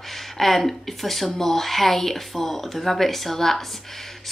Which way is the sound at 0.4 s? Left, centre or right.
Centre.